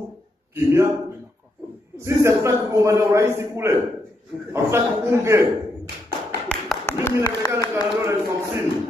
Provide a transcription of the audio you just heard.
Kimya. Sisi hatutaki kugombania urais kule, hatutaki ubunge. Mimi inawezekana nikana dola 50,000.